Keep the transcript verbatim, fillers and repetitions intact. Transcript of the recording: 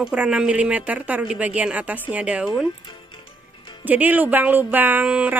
Ukuran enam milimeter taruh di bagian atasnya daun. Jadi lubang-lubang